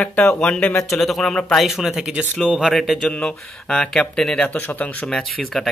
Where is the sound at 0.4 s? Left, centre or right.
Centre.